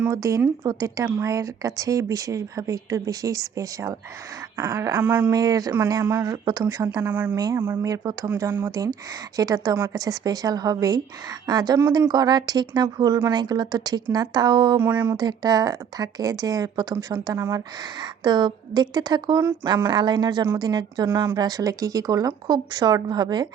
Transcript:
জন্মদিন প্রতিটা মায়ের কাছেই বিশেষভাবে একটু বেশি স্পেশাল। আর আমার মেয়ের, মানে আমার প্রথম সন্তান আমার মেয়ে, আমার মেয়ের প্রথম জন্মদিন, সেটা তো আমার কাছে স্পেশাল হবেই। জন্মদিন করা ঠিক না ভুল, মানে এগুলো তো ঠিক না, তাও মনের মধ্যে একটা থাকে যে প্রথম সন্তান আমার। তো দেখতে থাকুন আমার আলাইনার জন্মদিনের জন্য আমরা আসলে কি কি করলাম খুব শর্টভাবে।